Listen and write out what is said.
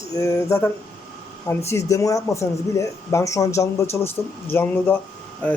Zaten hani siz demo yapmasanız bile ben şu an canlıda çalıştım. Canlıda.